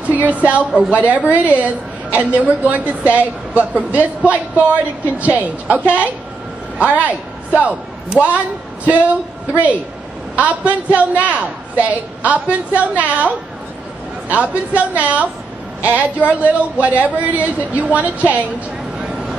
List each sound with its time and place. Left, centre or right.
0.1 s a woman's voice: right
9.5 s a woman's voice: right
14.3 s a woman's voice: right